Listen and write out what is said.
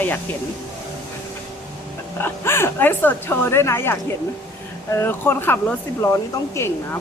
อยากเห็น ไลฟ์สดโชว์ด้วยนะ อยากเห็น เออคนขับรถ10 ล้อนี่ต้องเก่งนะ